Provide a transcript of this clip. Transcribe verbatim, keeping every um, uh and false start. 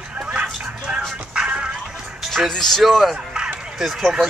Jersey Shore. Fist pump on.